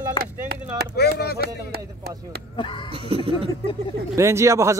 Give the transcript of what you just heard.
लें जी, अब।